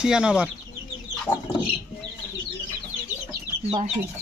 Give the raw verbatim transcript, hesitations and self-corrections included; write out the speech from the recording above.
Siyan abar. Bahi.